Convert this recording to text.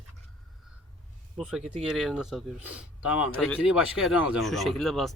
Bu soketi geri yerine takıyoruz. Tamam. Tabii. Elektriği başka yerden alacaksın o zaman. Şu şekilde bastır.